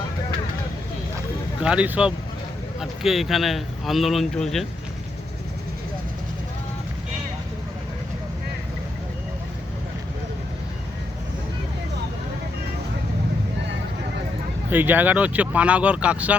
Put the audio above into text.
গাড়ি সব আটকে এখানে আন্দোলন চলছে। এই জায়গাটা হচ্ছে পানাগড় কাঁকসা।